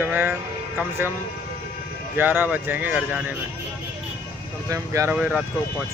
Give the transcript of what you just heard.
हमें कम से कम 11 बज जाएंगे घर जाने में, कम से कम 11 बजे रात को पहुँच।